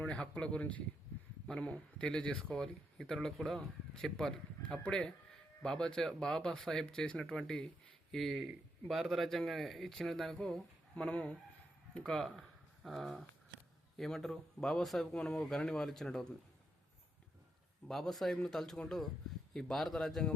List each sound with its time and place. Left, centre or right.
0.0 s a man's voice: centre
17.8 s a man's voice: centre